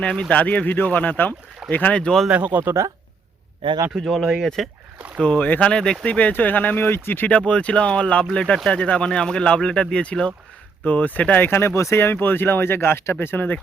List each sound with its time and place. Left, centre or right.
0.3 s speech: left
2.3 s speech: right
3.9 s speech: centre
4.9 s boat: centre
5.2 s speech: left
6.1 s speech: left
7.3 s speech: centre; by 12.1 s left
12.1 s speech: left